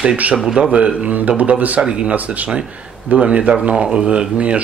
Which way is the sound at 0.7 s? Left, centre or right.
Right.